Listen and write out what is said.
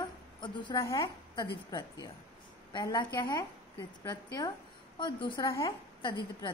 और दूसरा है तद्धित प्रत्यय। पहला क्या है? कृत प्रत्यय और दूसरा है तद्धित प्रत्यय।